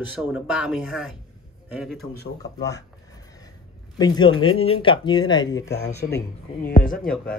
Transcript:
Sâu là 32. Đấy là cái thông số cặp loa. Bình thường nếu như những cặp như thế này thì cửa hàng Xuân Đỉnh cũng như rất nhiều cửa hàng.